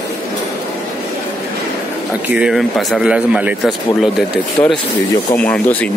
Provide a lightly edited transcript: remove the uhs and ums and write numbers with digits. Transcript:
Aquí deben pasar las maletas por los detectores. Yo como ando sin